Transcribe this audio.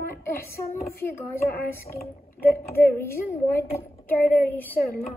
Some of you guys are asking the reason why the trailer is so long.